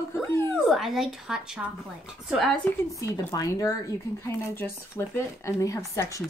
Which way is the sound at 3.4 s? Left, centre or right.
Left.